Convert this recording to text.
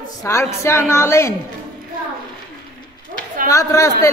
Սարգսյան Ալեն։ Պատրաստել։